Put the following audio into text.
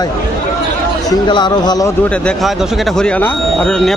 Single আরও ভালো, দুটো দেখায় দর্শক। এটা হরিয়ানা আর এটা।